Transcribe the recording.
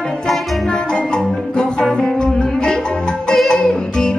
מטיילים לנו עם כוכבים. דים דים.